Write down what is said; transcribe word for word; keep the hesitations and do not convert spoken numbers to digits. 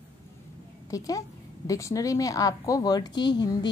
ठीक है, डिक्शनरी में आपको वर्ड की हिंदी।